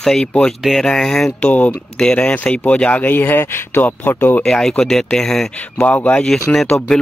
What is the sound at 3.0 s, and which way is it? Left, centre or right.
Speech, left.